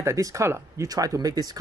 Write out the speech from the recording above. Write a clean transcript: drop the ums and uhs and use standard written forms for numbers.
This color, you try to make this.